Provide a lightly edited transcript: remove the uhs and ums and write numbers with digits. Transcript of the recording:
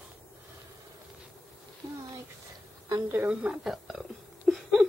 He likes under my pillow.